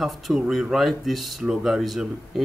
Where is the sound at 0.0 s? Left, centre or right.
Centre.